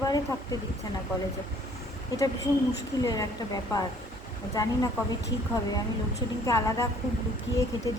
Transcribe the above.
থাকতে দিচ্ছে না কলেজে। এটা ভীষণ মুশকিলের একটা ব্যাপার। জানি না কবে ঠিক হবে। আমি লোডশেডিংকে আলাদা খুব লুকিয়ে খেতে।